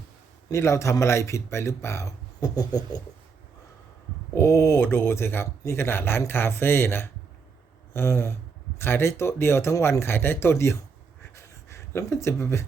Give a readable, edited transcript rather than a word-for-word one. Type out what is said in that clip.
นี่เราทำอะไรผิดไปหรือเปล่า โอ้ดูสิครับ นี่ขนาดร้านคาเฟ่นะ เออ ขายได้โต๊ะเดียวทั้งวันขายได้โต๊ะเดียว แล้วมันจะไป